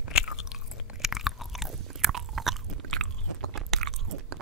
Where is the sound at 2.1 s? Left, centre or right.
Right.